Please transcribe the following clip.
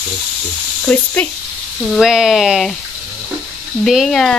Crispy. Crispy. We. Di nga.